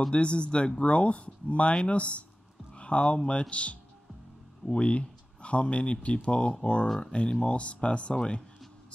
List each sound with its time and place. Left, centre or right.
0.1 s speech: left
2.7 s music: left
3.3 s speech: left
4.7 s speech: left